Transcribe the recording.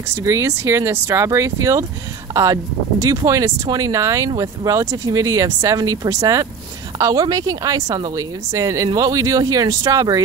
Degrees here in this strawberry field. Dew point is 29 with relative humidity of 70%. We're making ice on the leaves, and what we do here in strawberries